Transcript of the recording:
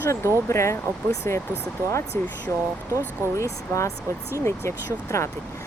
Дуже добре описує ту ситуацію, що хтось колись вас оцінить, якщо втратить.